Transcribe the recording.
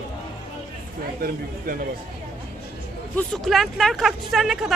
Sukulentlerin büyüklüklerine bak. Bu sukulentler, kaktüsler ne kadar?